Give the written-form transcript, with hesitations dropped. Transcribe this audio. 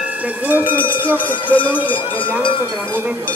Le grosse sorte de pelouse de blanco de la mauvaise.